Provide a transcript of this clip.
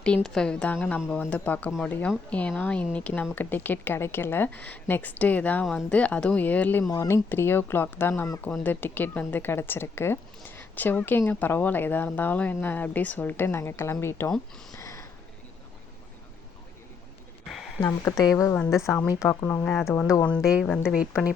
15th 5 தாங்க நம்ம வந்து பார்க்க முடியும். ஏன்னா இன்றைக்கி நமக்கு டிக்கெட் கிடைக்கல. நெக்ஸ்ட் டே தான் வந்து, அதுவும் ஏர்லி மார்னிங் 3 ஓ கிளாக் தான் நமக்கு வந்து டிக்கெட் வந்து கிடச்சிருக்கு. சரி ஓகேங்க, பரவாயில்ல, எதாக இருந்தாலும் என்ன அப்படி சொல்லிட்டு நாங்கள் கிளம்பிட்டோம். நமக்கு தேவை வந்து சாமி பார்க்கணுங்க. அது வந்து ஒன் டே வந்து வெயிட் பண்ணி.